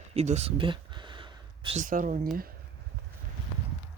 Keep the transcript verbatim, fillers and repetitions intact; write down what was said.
Idę sobie przez Aronię.